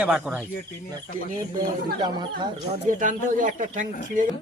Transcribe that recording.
বার করা হয়েছে। টেনে দুটা মাথা রড দিয়ে টানতে ওই যে একটা ঠ্যাং ছিঁড়ে।